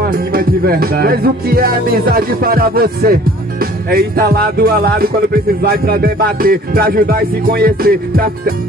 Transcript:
Uma rima de verdade. Mas o que é amizade para você? É estar lado a lado quando precisar, pra debater, pra ajudar e se conhecer, pra.